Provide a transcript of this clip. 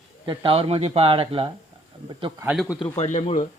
त्या टावरमध्ये पाय अडकला, तो खाली कुत्रू पडल्यामुळं.